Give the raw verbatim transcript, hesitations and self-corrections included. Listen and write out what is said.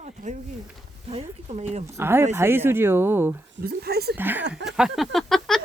다육이 다육이가 막 이게 무슨 아유, 바이솔이요. 무슨 파이소리야?